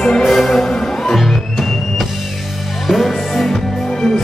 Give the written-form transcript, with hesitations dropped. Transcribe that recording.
2 segundos.